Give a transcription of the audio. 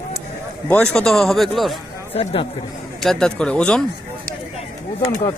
বয়স কত হবে এগুলোর? চার দাঁত করে। চার দাঁত করে। ওজন? ওজন কত?